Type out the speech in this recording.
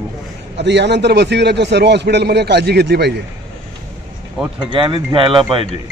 आता यानंतर वसई विरारच्या सर्व हॉस्पिटलमध्ये काळजी घेतली पाहिजे. हो, सगळ्यांनीच घ्यायला पाहिजे.